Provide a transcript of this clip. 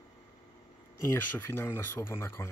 I jeszcze finalne słowo na koniec.